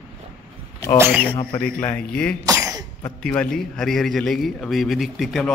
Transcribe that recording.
और यहाँ पर एक लाए ये पत्ती वाली हरी हरी जलेगी, अभी भी देखते हैं हम लोग।